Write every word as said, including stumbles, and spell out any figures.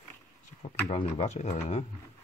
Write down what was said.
It's a fucking brand new battery there, huh?